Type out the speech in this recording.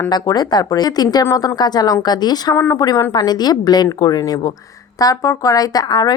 ঠান্ডা করে তারপরে 3টের মতন কাঁচা লঙ্কা দিয়ে সামান্য পরিমাণ পানি দিয়ে ব্লেন্ড করে নেব। তারপর কড়াইতে আরও